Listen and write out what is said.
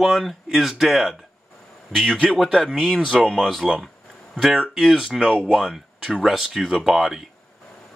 One is dead. Do you get what that means, O Muslim? There is no one to rescue the body.